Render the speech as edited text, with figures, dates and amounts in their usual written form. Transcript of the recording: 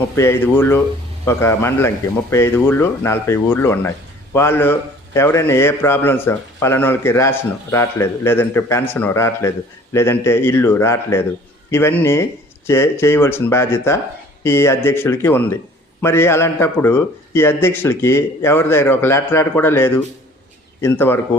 35 ఊళ్ళు ఒక మండలంకి 35 ఊళ్ళు 40 ఊళ్ళు ఉన్నాయి. వాళ్ళు ఎవరైనా ఏ ప్రాబ్లమ్స్, పలానా వాళ్ళకి రేషన్ రావట్లేదు, లేదంటే పెన్షన్ రావట్లేదు, లేదంటే ఇల్లు రావట్లేదు, ఇవన్నీ చేయవలసిన బాధ్యత ఈ అధ్యక్షులకి ఉంది. మరి అలాంటప్పుడు ఈ అధ్యక్షులకి ఎవరి దగ్గర ఒక లెటర్ కూడా లేదు ఇంతవరకు.